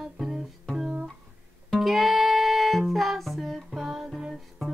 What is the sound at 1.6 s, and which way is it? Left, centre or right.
Music, centre.